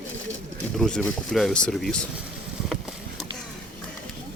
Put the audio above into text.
Друзі, викупляю сервіс.